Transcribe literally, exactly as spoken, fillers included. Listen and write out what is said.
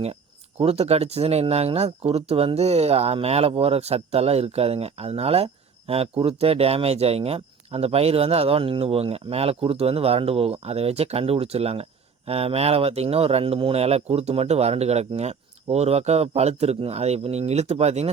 குருத்து கடிச்சதுன்னு என்னாங்கன்னா குருத்து வந்து மேலே போகிற சத்தெல்லாம் இருக்காதுங்க. அதனால குருத்தே டேமேஜ் ஆகிங்க. அந்த பயிர் வந்து அதோட நின்று போகுங்க. மேலே குருத்து வந்து வறண்டு போகும். அதை வச்சே கண்டுபிடிச்சிடலாங்க. மேலே பார்த்தீங்கன்னா ஒரு ரெண்டு மூணு இலை குருத்து மட்டும் வறண்டு கிடக்குங்க. ஒவ்வொரு பக்கம் பழுத்து இருக்குங்க. அதை இப்போ நீங்கள் இழுத்து பார்த்தீங்கன்னா.